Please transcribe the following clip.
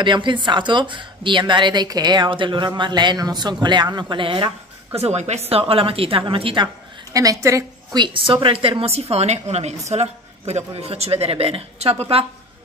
Abbiamo pensato di andare da Ikea o dell'Leroy Merlin, non so in quale anno, quale era. Cosa vuoi questo? O la matita? La matita. E mettere qui sopra il termosifone una mensola. Poi dopo vi faccio vedere bene. Ciao papà!